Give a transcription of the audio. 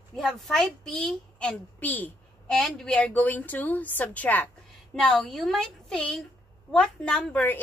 We have 5p and p, and we are going to subtract. Now, you might think, what number